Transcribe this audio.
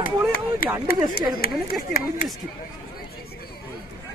രണ്ട് ജസ്റ്റ് ആയിരുന്നു, ഇവനും ജസ്റ്റ്, ഇവനും ജസ്റ്റ്.